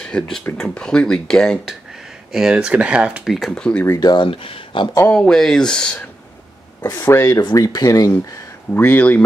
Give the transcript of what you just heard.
had just been completely ganked, and it's going to have to be completely redone. I'm always afraid of repinning really